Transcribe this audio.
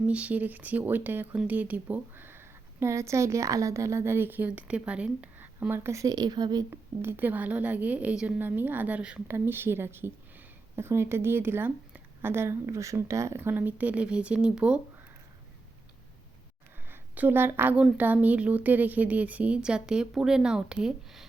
মিশিয়ে রেখেছি, ওইটাই এখন দিয়ে দিব। আপনারা চাইলে আলাদা আলাদা রেখেও দিতে পারেন। আমার কাছে এভাবে দিতে ভালো লাগে, এই জন্য আমি আদা রসুনটা মিশিয়ে রাখি। এখন এটা দিয়ে দিলাম। আদা রসুনটা এখন আমি তেলে ভেজে নিব। চুলার আগুনটা আমি লোতে রেখে দিয়েছি যাতে পুড়ে না ওঠে।